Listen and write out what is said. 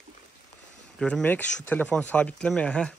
Görünmeye ki şu telefon sabitlemeye he.